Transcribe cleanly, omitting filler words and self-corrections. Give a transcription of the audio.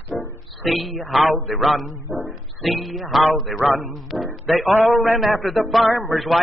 See how they run, see how they run. They all ran after the farmer's wife.